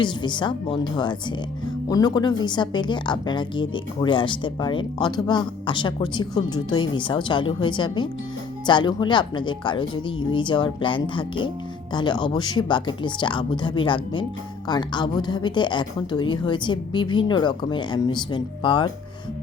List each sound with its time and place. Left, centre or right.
0.0 s a woman's voice: centre